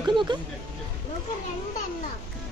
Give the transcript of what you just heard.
നോക്ക്. നോക്ക്, രണ്ടെണ്ണം.